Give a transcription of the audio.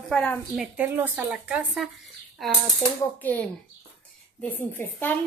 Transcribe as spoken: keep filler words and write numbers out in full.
Para meterlos a la casa, uh, tengo que desinfectarlos.